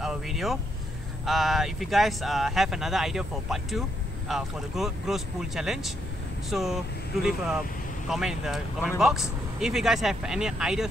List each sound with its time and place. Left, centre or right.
0.0 s speech: centre
8.1 s speech: centre